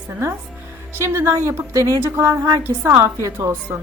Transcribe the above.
Şimdiden yapıp deneyecek olan herkese afiyet olsun.